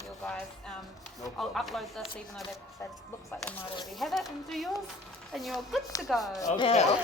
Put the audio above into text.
Your guys. I'll upload this even though that looks like they might already have it, and do yours, and you're good to go. Okay.